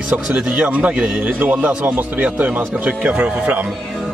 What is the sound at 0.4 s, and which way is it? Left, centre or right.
Speech, right.